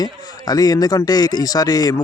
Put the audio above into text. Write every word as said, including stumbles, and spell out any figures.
అది ఎందుకంటే ఈసారి.